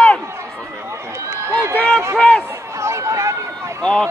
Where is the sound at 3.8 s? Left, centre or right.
Centre.